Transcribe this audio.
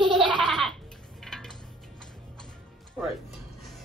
Right.